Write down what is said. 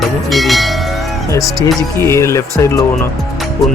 ఇది స్టేజ్కి లెఫ్ట్ సైడ్లో ఉన్న.